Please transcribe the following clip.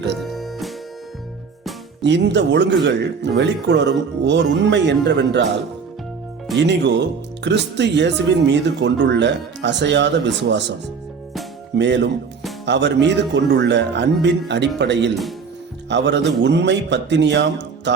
இந்த ஒழுங்குகள் வெளிக்கொணரும் ஓர் உண்மை என்னவென்றால், இனிகோ கிறிஸ்து இயேசுவின் மீது கொண்டுள்ள அசையாத விசுவாசம், மேலும் அவர் மீது கொண்டுள்ள அன்பின் அடிப்படையில் அவரது உண்மை பத்தினியாம்.